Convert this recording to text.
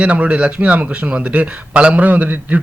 நம்மளுடைய லட்சுமி ராமகிருஷ்ணன் வந்துட்டு பல முறை வந்துட்டு.